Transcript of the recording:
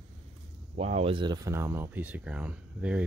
Wow, is it a phenomenal piece of ground. Very,